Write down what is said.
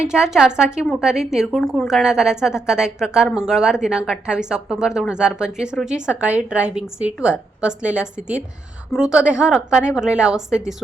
यांच्या चारचाकी मोटारीत निर्घृण खून करण्यात आल्याचा धक्कादायक प्रकार मंगळवार दिनांक 28 ऑक्टोबर 2025 रोजी सकाळी ड्रायव्हिंग सीटवर बसलेल्या स्थितीत मृतदेह रक्ताने भरलेल्या अवस्थेत दिसून.